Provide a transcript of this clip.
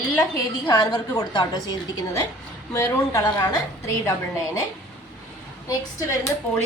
എല്ലാം heavy hand work കൊടുത്താട്ടോ ചെയ്തിരിക്കുന്നത്. Maroon കളറാണ്, 399. നെക്സ്റ്റ് വരുന്ന പോളി.